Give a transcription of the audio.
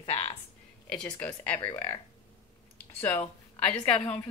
Fast. It just goes everywhere. So I just got home from